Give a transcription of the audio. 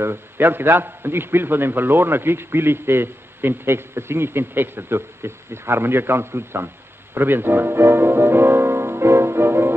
Wer hat gedacht, und ich spiele von dem verlorenen Glück, spiele ich den Text, singe ich den Text dazu. Das harmoniert ganz gut zusammen. Probieren Sie mal.